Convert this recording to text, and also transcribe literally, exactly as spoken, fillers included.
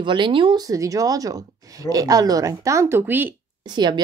Le news di JoJo. E allora, intanto qui sì, abbiamo.